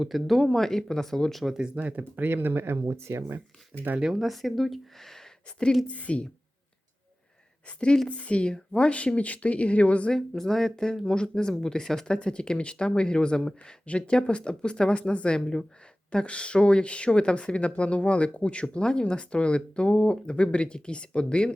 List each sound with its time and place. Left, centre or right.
0.0 s speech: centre
1.7 s speech: right
2.0 s speech: right
4.1 s speech: centre
5.9 s speech: left
8.0 s speech: left
10.2 s speech: centre; by 21.5 s left